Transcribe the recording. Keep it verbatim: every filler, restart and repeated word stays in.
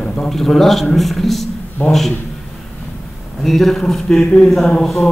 Donc il relâche le muscle lisse bronchique. يعني درت لكم في T P les aérosols.